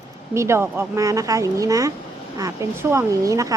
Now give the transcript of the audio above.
มีดอกออกมานะคะ อย่างนี้นะ เป็นช่วงอย่างนี้นะคะ